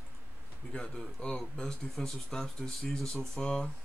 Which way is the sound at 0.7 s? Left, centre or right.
Centre.